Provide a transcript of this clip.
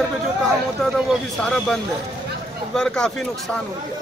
पे जो काम होता था वो अभी सारा बंद है। इस बार काफ़ी नुकसान हो गया।